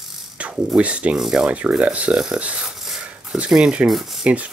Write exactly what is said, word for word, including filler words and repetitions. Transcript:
twisting going through that surface. So it's gonna be interesting,